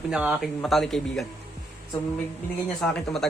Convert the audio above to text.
Ng aking matalik kaibigan. So, binigay niya sa akin ito matagal.